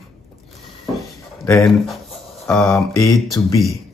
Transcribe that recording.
Then A to B.